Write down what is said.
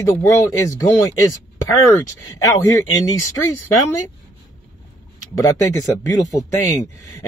The world is going, it's purged out here in these streets, family. But I think it's a beautiful thing.